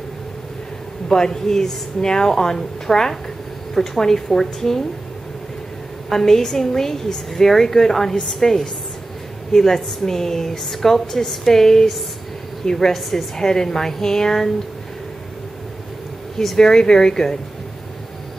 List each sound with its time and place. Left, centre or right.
1.0 s a woman's voice: centre
6.0 s a woman's voice: centre
16.3 s a woman's voice: centre